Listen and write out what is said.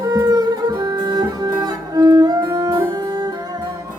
(no speech)